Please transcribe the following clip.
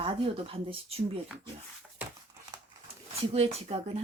라디오도 반드시 준비해 두고요. 지구의 지각은.